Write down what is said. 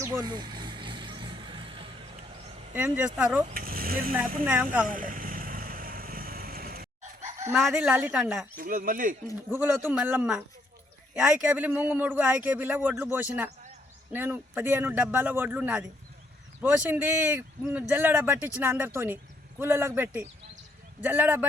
బోళ్ళు ఏం చేస్తారో మీరు, నాకు న్యాయం కావాలి. మాది లాలితండ, గుగులోతు మల్లమ్మ. యాయి కేబిలి ముంగు ముడుగు ఆయి కేబిల ఒడ్లు పోసిన నేను. 15 డబ్బాల ఒడ్లు నాది పోసింది. జల్లెడ పట్టించిన అందరితోని కూలోళ్ళకు పెట్టి జల్లెడ.